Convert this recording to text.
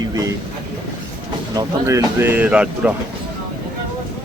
Way, Northern Railway, Rajpura.